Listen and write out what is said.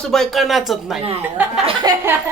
सासूबाई का नाचत नाही? नाही.